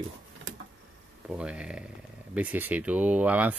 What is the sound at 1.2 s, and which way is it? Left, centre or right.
Speech, centre.